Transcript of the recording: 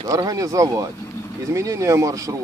Организовать изменение маршрута.